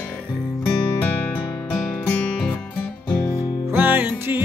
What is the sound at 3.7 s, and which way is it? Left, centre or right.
Music, right.